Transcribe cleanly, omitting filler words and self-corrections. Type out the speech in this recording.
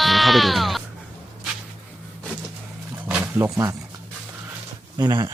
เดี๋ยวเข้าไปดูกันนะ โอ้โหรกมาก นี่นะฮะ